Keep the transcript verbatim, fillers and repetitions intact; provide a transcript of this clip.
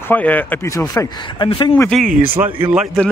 Quite a, a beautiful thing. And the thing with these, like, like the